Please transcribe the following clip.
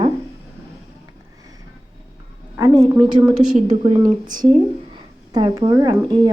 আমি 1 মিনিটের মতো সিদ্ধ করে নিচ্ছি। তারপর আমি এই